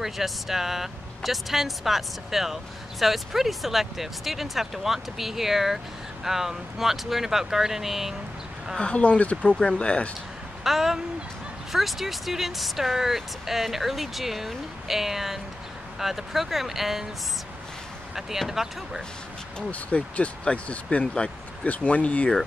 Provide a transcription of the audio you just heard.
Were just 10 spots to fill, so it's pretty selective. Students have to want to be here, want to learn about gardening. How long does the program last? First year students start in early June, and the program ends at the end of October. Oh, so they just like it's been like this 1 year.